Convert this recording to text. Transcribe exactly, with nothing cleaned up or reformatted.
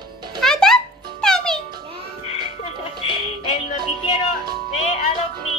Adopt Me. El noticiero de Adopt Me.